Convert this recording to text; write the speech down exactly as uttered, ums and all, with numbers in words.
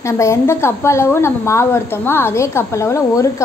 நம்ம எந்த கப்பளவு நம்ம மாவு எடுத்தோமோ அதே கப்பளவில் ஒரு கப்.